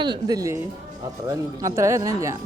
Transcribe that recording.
ഇതില്ലേ, അത്ര വേദന ഇല്ല.